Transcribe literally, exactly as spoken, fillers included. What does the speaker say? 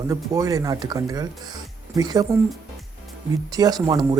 வந்து புகையிலை நாட்டு கன்றுகள் மிகவும் வித்தியாசமான முறை.